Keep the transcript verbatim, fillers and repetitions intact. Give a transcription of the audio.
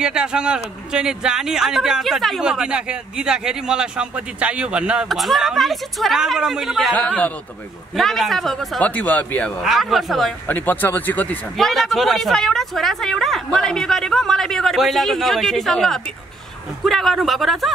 केटासँग चाहिँ नि जाने अनि त्यहाँ त डिभोर्स दिँदाखेरि दिँदाखेरि मलाई सम्पत्ति चाहियो भन्न भन्न आउने, कहाँबाट मैले ल्याएर? तपाईँको कति भयो बिहा भयो? आठ वर्ष भयो। अनि बच्चा बच्ची कति छन्? पहिलाको बुढी छ एउटा, छोरा छ एउटा। मलाई बिहे गरेको, मलाई बिहे गरेपछि यो केटीसँग कुरा गर्नुभएको रहेछ।